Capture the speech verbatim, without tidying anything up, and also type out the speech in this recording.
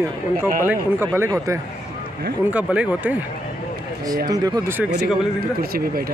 उनका ब्लैक उनका ब्लैक होते हैं, उनका ब्लैक होते हैं। तुम देखो दूसरे किसी का ब्लैक दिख रहा है। कुर्सी पे बैठा।